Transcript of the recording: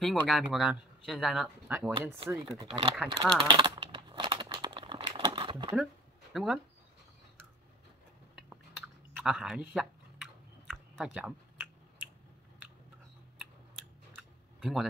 苹果干，苹果干。现在呢，来，我先吃一个给大家看看啊。苹果干，啊，含一下，再讲。苹果的。